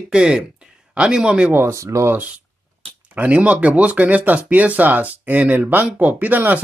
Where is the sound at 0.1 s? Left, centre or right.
Centre.